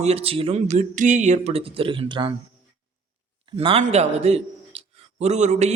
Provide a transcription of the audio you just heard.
முயற்சியிலும் வெற்றியை ஏற்படுத்தி தருகின்றான். நான்காவது, ஒருவருடைய